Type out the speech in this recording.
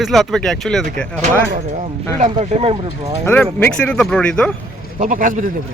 ಬಿಸಿಲು ಹತ್ಬೇಕು ಆ್ಯಕ್ಚುಲಿ ಅದಕ್ಕೆ, ಅಲ್ವಾ? ಬ್ರೀಡ್ ಅಂತ ಡಿಮ್ಯಾಂಡ್ ಬಿಡಿ ಬ್ರೋ. ಅಂದರೆ ಮಿಕ್ಸ್ ಇರುತ್ತೆ ಬ್ರೋ ಇದು? ಸ್ವಲ್ಪ ಕ್ರಾಸ್ ಬಿದ್ದಿದೆ.